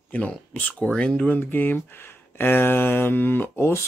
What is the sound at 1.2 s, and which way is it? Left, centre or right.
A man's voice, left.